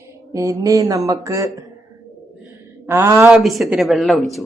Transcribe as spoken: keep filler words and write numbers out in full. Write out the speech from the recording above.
ഇനി നമുക്ക് ആവശ്യത്തിന് വെള്ളം ഒഴിച്ചു.